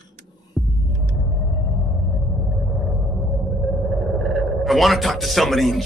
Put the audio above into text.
I want to talk to somebody in